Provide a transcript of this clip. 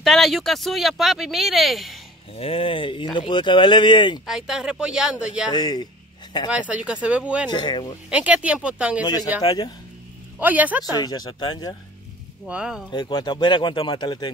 Está la yuca suya, papi, mire. Y no pude caberle bien. Ahí están repollando ya. Sí. Wow, esa yuca se ve buena. Sí, bueno. ¿En qué tiempo están esas ya? Ya está ya. Oh, ya está. Sí, ya están ya. Wow. Mira cuánta mata le tengo.